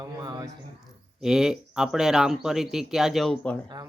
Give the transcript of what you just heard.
આવે છે. એ આપણે રામપરીથી ક્યાં જવું પડે?